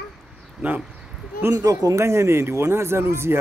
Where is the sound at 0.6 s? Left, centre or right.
Right.